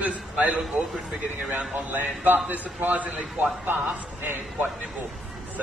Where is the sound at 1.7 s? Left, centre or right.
Right.